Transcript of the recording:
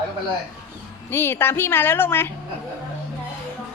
ลงไปเลย นี่ตามพี่มาแล้วลูกมา